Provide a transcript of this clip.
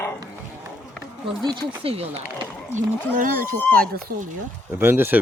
Pazıyı çok seviyorlar. Yumurtalarına da çok faydası oluyor. Ben de seviyorum.